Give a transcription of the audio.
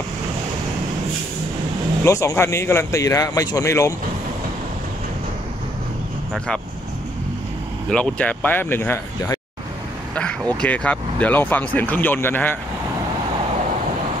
รถ2คันนี้การันตีนะฮะไม่ชนไม่ล้ม นะครับ เดี๋ยวเรากุญแจแป๊บหนึ่งฮะเดี๋ยวให้ โอเคครับเดี๋ยวเราฟังเสียงเครื่องยนต์กันนะฮะ